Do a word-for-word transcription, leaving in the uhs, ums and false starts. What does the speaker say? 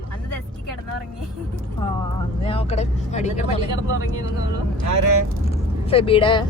അന്ന് ഡെസ്കി കിടന്നുറങ്ങി. ആ, അന്ന് ഞാൻ ഒക്കെ മടി കിടന്നുറങ്ങി. ഫെബിയുടെ.